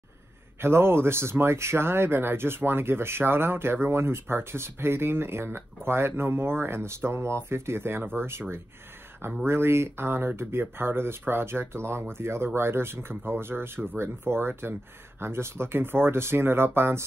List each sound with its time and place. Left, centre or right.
0.6 s speech: right